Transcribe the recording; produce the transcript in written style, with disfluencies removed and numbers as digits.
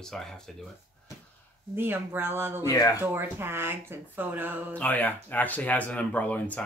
So I have to do it. The umbrella, the little door tags and photos. Oh yeah, it actually has an umbrella inside.